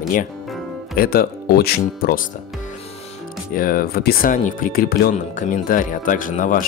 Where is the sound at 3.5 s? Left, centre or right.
Left.